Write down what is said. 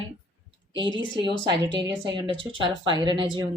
Aries, Leo, Sagittarius అయి ఉండొచ్చు. చాలా ఫైర్ ఎనర్జీ ఉంది.